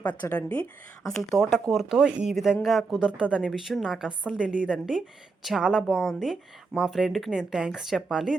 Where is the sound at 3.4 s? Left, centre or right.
Centre.